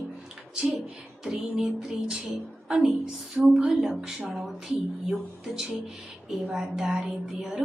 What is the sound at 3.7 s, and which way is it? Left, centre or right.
Speech, centre.